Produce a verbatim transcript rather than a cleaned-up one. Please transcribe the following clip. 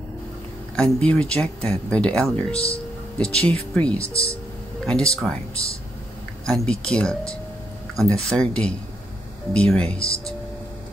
And be rejected by the elders, the chief priests, and the scribes, and be killed, on the third day be raised.